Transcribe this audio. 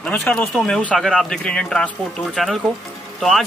नमस्कार दोस्तों, मैं हूं सागर, आप देख रहे हैं Indian transport tour channel को। तो आज